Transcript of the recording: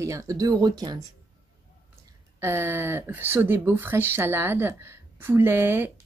2,15 €. Sodebo fraîche salade, poulet,